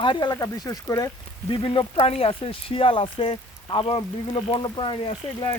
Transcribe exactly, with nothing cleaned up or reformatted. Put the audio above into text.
পাহাড়ি এলাকা বিশেষ করে বিভিন্ন প্রাণী আছে, শিয়াল আছে, আবার বিভিন্ন বন্য প্রাণী আছে, এগুলা।